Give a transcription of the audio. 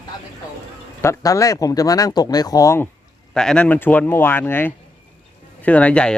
ตอนแรกผมจะมานั่งตกในคลอง แต่อันนั้นมันชวนเมื่อวานไง ชื่ออะไรใหญ่